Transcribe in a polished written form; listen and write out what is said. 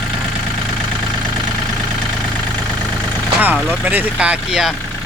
อ้าวรถไม่ได้คาเกียร์